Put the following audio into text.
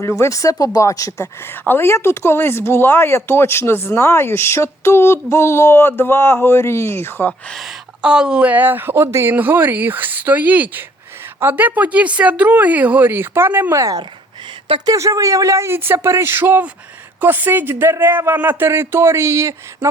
Ви все побачите. Але я тут колись була, я точно знаю, що тут було два горіха. Але один горіх стоїть. А де подівся другий горіх, пане мер? Так ти вже, виявляється, перейшов косить дерева на території на